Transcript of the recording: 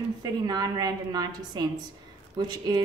39 Rand and 90 cents, which is